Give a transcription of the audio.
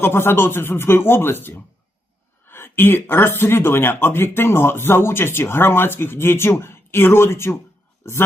Посадовців Сумської області і розслідування об'єктивного за участі громадських діячів і родичів.